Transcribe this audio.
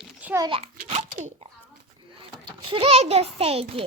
Şöyle şuraya göstereceğim.